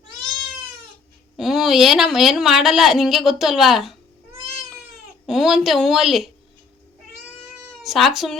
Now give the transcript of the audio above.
ಹ್ಞೂ, ಏನಮ್ಮ, ಏನು ಮಾಡಲ್ಲ, ನಿಂಗೆ ಗೊತ್ತು ಅಲ್ವಾ? ಹ್ಞೂ ಅಂತೆ, ಹ್ಞೂ ಅಲ್ಲಿ ಸಾಕು ಸುಮ್ಮನೆ.